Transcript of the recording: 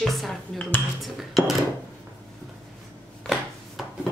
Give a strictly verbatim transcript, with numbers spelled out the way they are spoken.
Şey serpmiyorum artık.